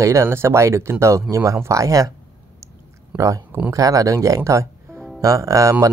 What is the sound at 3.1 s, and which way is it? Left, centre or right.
Speech, right.